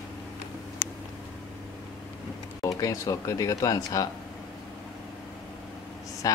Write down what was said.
锁跟锁钩的一个断差。